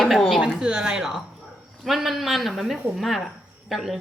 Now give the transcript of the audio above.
แบบดิบ มันคืออะไรเหรอ มันอ่ะ มันไม่ขมมากอ่ะกัดเลย